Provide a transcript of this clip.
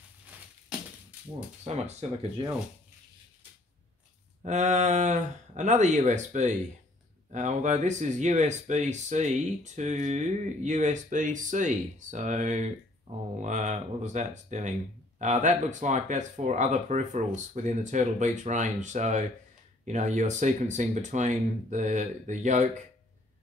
Whoa, so much silica gel. Another USB, although this is USB-C to USB-C. So, what was that doing? That looks like that's for other peripherals within the Turtle Beach range. So, you know, you're sequencing between the yoke.